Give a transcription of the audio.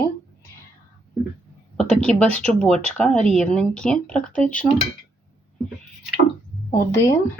Отакі без чубочка, рівненькі практично. Один.